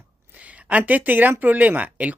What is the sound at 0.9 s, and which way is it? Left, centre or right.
Speech, right.